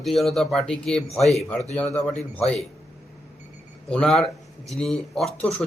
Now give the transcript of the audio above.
ভারতীয় জনতা পার্টিকে ভয়ে, ভারতীয় জনতা পার্টির ভয়ে ওনার যিনি অর্থ